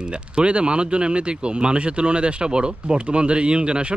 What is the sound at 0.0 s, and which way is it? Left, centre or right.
A man's voice, right.